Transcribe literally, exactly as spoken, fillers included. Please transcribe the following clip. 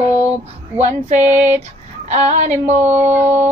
Hope, one faith anymore.